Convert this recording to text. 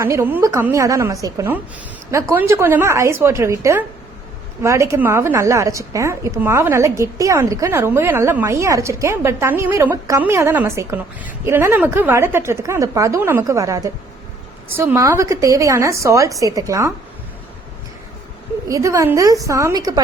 தண்ணி ரொம்ப கம்மியாக தான் நம்ம சேர்க்கணும். நான் கொஞ்சம் கொஞ்சமாக ஐஸ் வாட்டர் விட்டு வடைக்கு மாவு நல்லா அரைச்சிக்கிட்டேன். இப்போ மாவு நல்லா கெட்டியாக வந்திருக்கு. நான் ரொம்பவே நல்லா மைய அரைச்சிருக்கேன். பட் தண்ணியுமே ரொம்ப கம்மியாக தான் நம்ம சேர்க்கணும். இல்லைன்னா நமக்கு வடை தட்டுறதுக்கு அந்த பதம் நமக்கு வராது. ஸோ மாவுக்கு தேவையான சால்ட் சேர்த்துக்கலாம். இது வந்து சாமிக்கு.